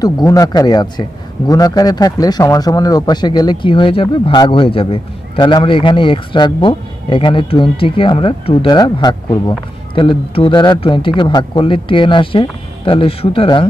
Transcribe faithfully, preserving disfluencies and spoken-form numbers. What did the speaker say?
গুণ আকারে আছে, গুণ আকারে থাকলে সমান সমানের ওপাশে গেলে কি হয়ে যাবে? ভাগ হয়ে যাবে। তাহলে আমরা এখানে এক্স রাখবো, এখানে টোয়েন্টিকে আমরা টু দ্বারা ভাগ করব। তাহলে টু দ্বারা টোয়েন্টিকে ভাগ করলে টেন আসে। তাহলে সুতরাং।